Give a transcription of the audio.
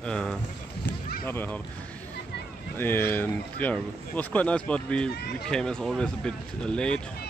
Labre Harbor. And yeah, it was quite nice, but we came as always a bit late.